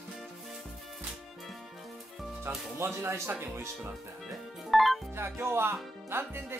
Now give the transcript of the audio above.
ちゃんとおまじないしたけん美味しくなったんやで。じゃあ今日は何点で